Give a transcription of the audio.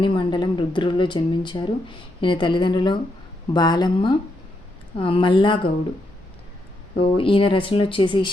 మండలం రుద్రూరులో జన్మించారు. ఈయన తల్లిదండ్రులు బాలమ్మ, మల్లాగౌడు. సో ఈయన రచనలు వచ్చేసి